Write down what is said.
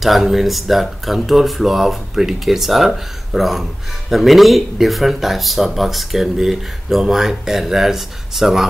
Means that control flow of predicates are wrong. The many different types of bugs can be domain errors. Some